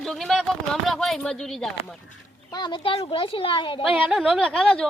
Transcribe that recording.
જોગણીમાં કોક નામ લખો, મજૂરી જવા માટે. પણ અમે ત્યાં લુગડા સિલાવા હેડે. પણ હેડો, નામ લખાતા જો.